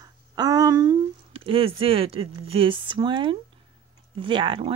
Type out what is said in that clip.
Is it this one? That one?